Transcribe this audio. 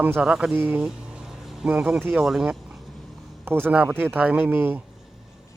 ำสารคดี เมืองท่องเที่ยวอะไรเงี้ย โฆษณาประเทศไทยไม่มี